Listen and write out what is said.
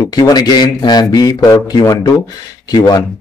Q1 again, and B for Q1 to Q1.